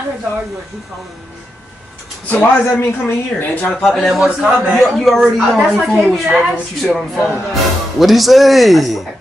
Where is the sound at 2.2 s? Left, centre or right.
Left.